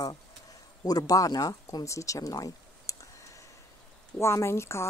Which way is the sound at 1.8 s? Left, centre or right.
Left.